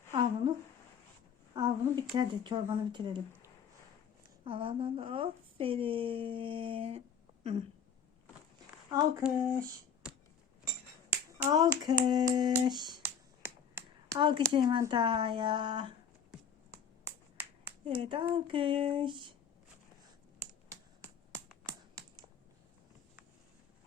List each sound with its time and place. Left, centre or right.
0.1 s a sound: centre
1.5 s speech: centre
4.4 s a woman's voice: right
9.2 s speech: centre
11.3 s speech: centre
18.0 s a woman's voice: right
20.7 s finger snapping: centre